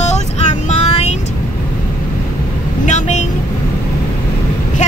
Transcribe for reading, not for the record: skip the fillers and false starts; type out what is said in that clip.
Those are mind-numbing.